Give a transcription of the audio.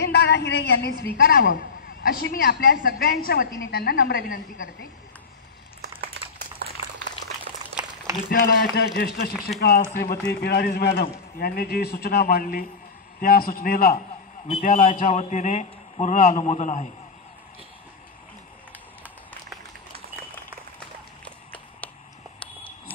दादा हिरे यांनी स्वीकारावं अशी मी आपल्या सगळ्यांच्या वतीने त्यांना नम्र विनंती करते. विद्यालयाच्या ज्येष्ठ शिक्षिका श्रीमती बिरारीज मॅडम यांनी जी सूचना मांडली त्या सूचनेला विद्यालयाच्या वतीने पूर्ण अनुमोदन आहे.